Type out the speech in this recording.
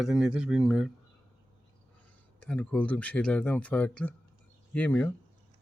Nedir bilmiyorum. Tanık olduğum şeylerden farklı. Yemiyor.